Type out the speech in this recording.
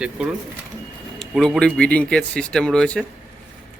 Check করুন, পুরোপুরি breeding cage system রয়েছে।